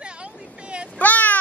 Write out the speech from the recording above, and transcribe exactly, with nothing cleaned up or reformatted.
Bye.